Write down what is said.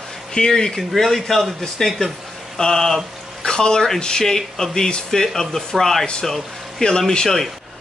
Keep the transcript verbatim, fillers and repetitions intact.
Here you can really tell the distinctive uh, color and shape of these fit of the fry. So here, let me show you.